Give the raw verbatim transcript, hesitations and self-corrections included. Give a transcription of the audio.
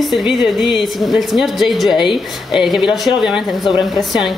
Questo è il video di, del signor J J, eh, che vi lascerò ovviamente in sovraimpressione.